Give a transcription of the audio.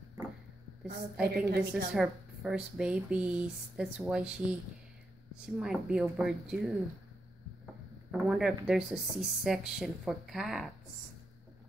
I think this is her first babies. That's why she might be overdue. I wonder if there's a C-section for cats.